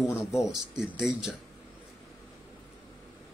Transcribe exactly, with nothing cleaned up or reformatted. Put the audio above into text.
One of us in danger.